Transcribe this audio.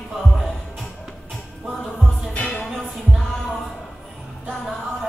Qual é? Quando você vê o meu sinal, tá na hora.